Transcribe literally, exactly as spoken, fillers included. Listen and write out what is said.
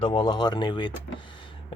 Давала гарний вид.